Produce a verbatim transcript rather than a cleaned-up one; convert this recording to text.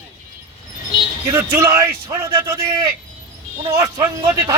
কিন্তু জুলাই সনদে যদি কোনো অসঙ্গতি থাকে।